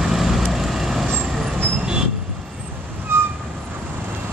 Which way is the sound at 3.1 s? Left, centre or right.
Right.